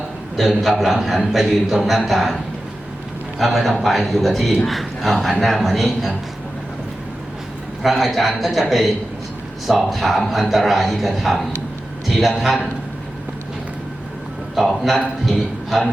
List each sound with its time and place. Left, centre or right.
0.3 s a man's voice: centre
7.8 s a man's voice: centre
14.5 s a man's voice: centre